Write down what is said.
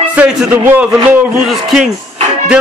Say to the world, the Lord rules as king.